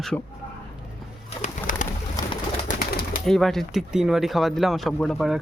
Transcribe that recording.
আসো। এই বাটির ঠিক 3 বাটি খাবার দিলাম আর সব গোটা পাড়ার।